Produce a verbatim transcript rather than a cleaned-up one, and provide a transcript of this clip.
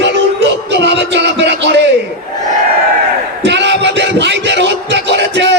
উন্মুক্ত ভাবে চলাফেরা করে, যারা আমাদের ভাইদের হত্যা করেছে।